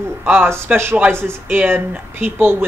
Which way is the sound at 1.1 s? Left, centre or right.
Right.